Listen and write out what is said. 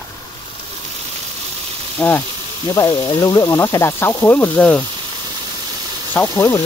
Như vậy lưu lượng của nó sẽ đạt 6 khối một giờ. 6 khối một.